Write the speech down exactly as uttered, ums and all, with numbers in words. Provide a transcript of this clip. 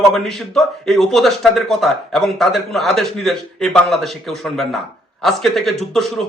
নিষিদ্ধ। এই উপদেষ্টাদের কথা এবং তাদের কোনো আদেশ নির্দেশ এই বাংলাদেশে কেউ শুনবেন না। আজকে থেকে যুদ্ধ শুরু।